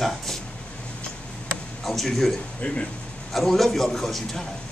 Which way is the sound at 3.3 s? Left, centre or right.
Centre.